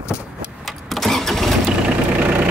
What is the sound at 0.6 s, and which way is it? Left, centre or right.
Vehicle, centre.